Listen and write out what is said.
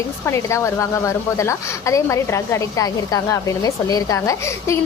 Drinks பண்ணிட்டு தான் வருவாங்க வரும்போதெல்லாம். அதே மாதிரி ட்ரக் அடிக்ட் ஆகியிருக்காங்க அப்படின்னு சொல்லியிருக்காங்க.